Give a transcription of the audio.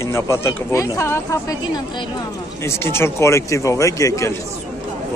Նպատակը ո՞րն է։ Մեր քաղաքապետին ընտրելու համար։ Իսկ ինչ որ կոլեկտիվով եք եկել։